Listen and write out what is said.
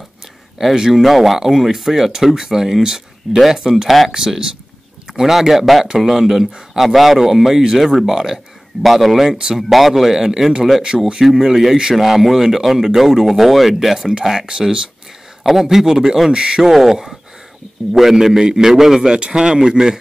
As you know, I only fear two things, death and taxes. When I get back to London, I vow to amaze everybody by the lengths of bodily and intellectual humiliation I am willing to undergo to avoid death and taxes. I want people to be unsure when they meet me whether their time with me